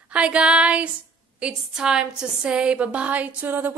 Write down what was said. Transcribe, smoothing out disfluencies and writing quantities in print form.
Hi guys, it's time to say bye-bye to another.